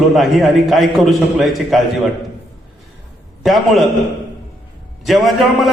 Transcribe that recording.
नाही आणि काय करू शकलो याची काळजी वाटते. त्यामुळं जेव्हा जेव्हा मला